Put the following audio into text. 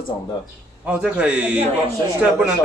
种的。哦，这可以，这不能。